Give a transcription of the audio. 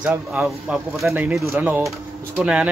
साहब, आपको पता है नई नई दुल्हन हो, उसको नया नया।